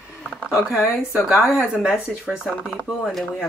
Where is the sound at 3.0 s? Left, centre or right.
Centre.